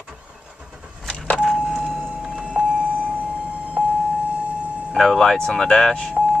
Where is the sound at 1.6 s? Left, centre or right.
Centre.